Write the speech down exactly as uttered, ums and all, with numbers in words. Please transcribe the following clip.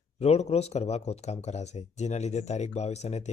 Road cross કરવા ખોદકામ કરાશે, જેના લીધે તારીખ બાવીસ અને.